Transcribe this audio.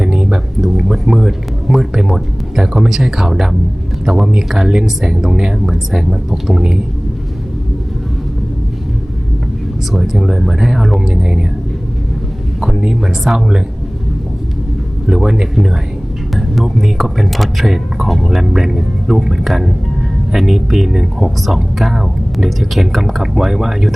อันนี้แบบดูมืดมืดมืดไปหมด แต่ก็ไม่ใช่ขาวดำแต่ว่ามีการเล่นแสงตรงเนี้ยเหมือนแสงมาตกตรงนี้ สวยจังเลยเหมือนให้อารมณ์ยังไงเนี่ย คนนี้เหมือนเศร้าเลย หรือว่าเหน็ดเหนื่อย รูปนี้ก็เป็น portrait ของแรมแบรนต์อีกรูปเหมือนกัน อันนี้ปี 1629 เดี๋ยวจะเขียนกำกับไว้ว่าอายุ